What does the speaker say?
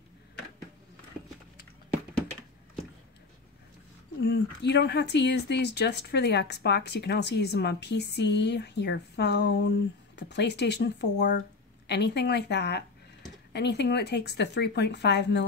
You don't have to use these just for the Xbox. You can also use them on PC, your phone, the PlayStation 4, anything like that. Anything that takes the 3.5 mm.